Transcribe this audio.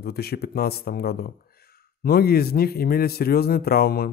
в 2015 году. Многие из них имели серьезные травмы.